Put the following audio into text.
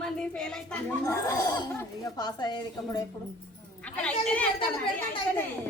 Fail అవుతాను. ఇక pass అయ్యేది ఇప్పుడు ఎప్పుడు? అక్కడ అయితేనే.